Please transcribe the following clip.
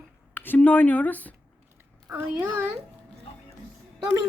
Şimdi oynuyoruz. Oyun. Domino.